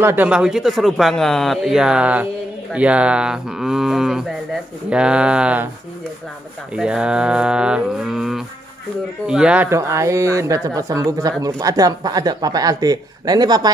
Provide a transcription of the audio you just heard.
Ada Mbah Wiji itu seru banget. Iya. Iya. Ya. Iya. Iya, doain biar cepat sembuh bisa kumpul. Ada Papa LD. Nah, ini Papa.